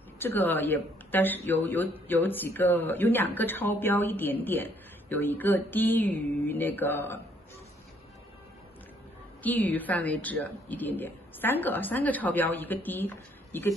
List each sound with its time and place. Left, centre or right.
0.2 s speech: centre
9.4 s speech: centre